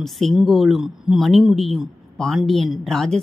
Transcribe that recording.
செங்கோலும் மணிமுடியும் Pandian Raja.